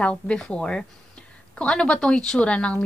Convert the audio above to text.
Before kung ano ba tong itsura ng